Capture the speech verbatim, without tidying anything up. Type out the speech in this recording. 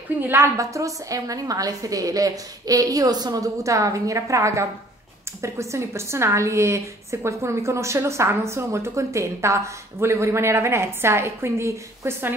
Quindi l'albatros è un animale fedele e io sono dovuta venire a Praga per questioni personali e se qualcuno mi conosce lo sa, non sono molto contenta, volevo rimanere a Venezia e quindi questo animale